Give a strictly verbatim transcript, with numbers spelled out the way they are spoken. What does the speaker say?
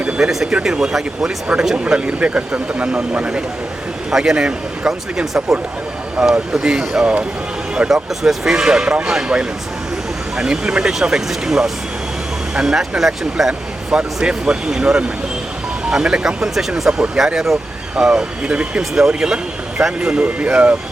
ಇದು ಬೇರೆ ಸೆಕ್ಯೂರಿಟಿ ಇರ್ಬೋದು, ಹಾಗೆ ಪೊಲೀಸ್ ಪ್ರೊಟೆಕ್ಷನ್ ಕೂಡ ಅಲ್ಲಿ ಇರಬೇಕಾಗ್ತದೆ ಅಂತ ನನ್ನ ಒಂದು ಮನವಿ. ಹಾಗೆಯೇ counselling and support to the doctors who has faced trauma and violence, and implementation of existing laws and national action plan for safe working environment. ಆಮೇಲೆ ಕಂಪನ್ಸೇಷನ್ ಸಪೋರ್ಟ್, ಯಾರ್ಯಾರು ಇದ್ರ ವಿಕ್ಟಿಮ್ಸ್ ಇದೆ ಅವರಿಗೆಲ್ಲ ಫ್ಯಾಮಿಲಿ ಒಂದು.